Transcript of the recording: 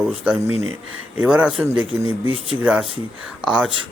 অবস্থায় মিনে। এবার আসুন দেখে নিই বৃশ্চিক রাশি আজ।